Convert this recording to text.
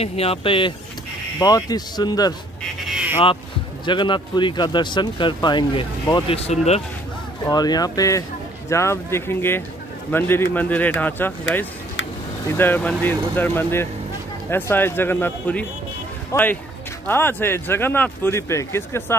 यहाँ पे बहुत ही सुंदर आप जगन्नाथपुरी का दर्शन कर पाएंगे, बहुत ही सुंदर। और यहाँ पे जहाँ आप देखेंगे मंदिर ही मंदिर है ढांचा गाइस, इधर मंदिर उधर मंदिर, ऐसा है जगन्नाथपुरी। और आज है जगन्नाथपुरी पे किसके साथ?